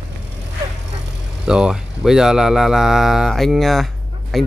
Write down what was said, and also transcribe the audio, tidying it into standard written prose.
Rồi, bây giờ là anh.